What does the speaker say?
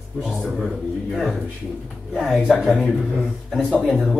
Which is still good. I mean, you're not a machine. Yeah, exactly. I mean, and it's not the end of the